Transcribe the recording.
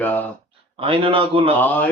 ఆయన నాకు.